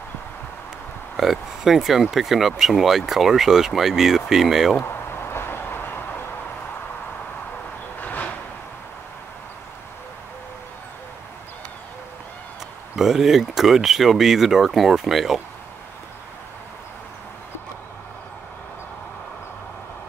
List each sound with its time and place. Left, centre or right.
1.1 s speech: centre
5.3 s vehicle: left
8.0 s a sound: left
12.9 s speech: centre